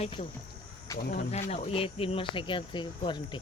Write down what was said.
এই তো ওখানে ওই 3 মাস থেকে আছে কোয়ারেন্টাইন।